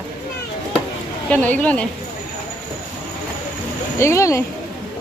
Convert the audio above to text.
কেন? এগুলো নে, এগুলো নে।